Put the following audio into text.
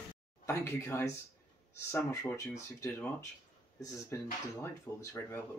Thank you guys so much for watching this if you did watch. This has been delightful, this red velvet.